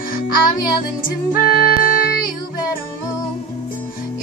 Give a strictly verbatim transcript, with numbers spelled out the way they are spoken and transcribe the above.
I'm yelling timber, you better move.